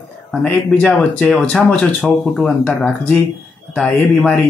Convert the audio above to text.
અને એકબીજા વચ્ચે ઓછામાં ઓછું 6 ફૂટનું અંતર રાખજી તા એ બીમારી.